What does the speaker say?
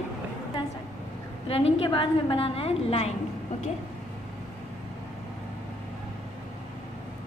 Running के बाद हमें बनाना है लाइन, ओके।